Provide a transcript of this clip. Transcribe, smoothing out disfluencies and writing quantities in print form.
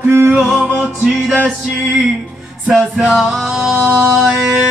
を持ち出し支え。